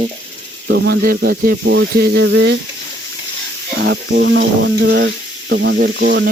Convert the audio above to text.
তোমাদের কাছে পৌঁছে যাবে। আর পুরনো বন্ধুরা, তোমাদেরকেও অনেক।